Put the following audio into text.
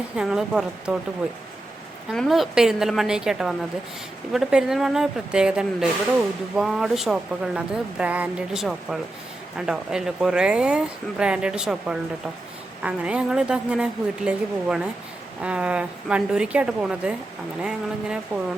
ഞങ്ങൾ പുറത്തോട്ട് പോയി. ഞങ്ങൾ പെരിന്തൽമണ്ണയ്ക്കാട്ടോ വന്നത്. ഇവിടെ പെരിന്തൽമണ്ണ ഒരു പ്രത്യേകത ഉണ്ട്. ഇവിടെ ഒരുപാട് ഷോപ്പുകളുണ്ട്. അത് ബ്രാൻഡഡ് ഷോപ്പുകൾ കേട്ടോ. കുറേ ബ്രാൻഡഡ് ഷോപ്പുകളുണ്ട് കേട്ടോ. അങ്ങനെ ഞങ്ങളിതങ്ങനെ വീട്ടിലേക്ക് പോവാണ്. വണ്ടൂരിക്കാട്ടോ പോണത്. അങ്ങനെ ഞങ്ങളിങ്ങനെ.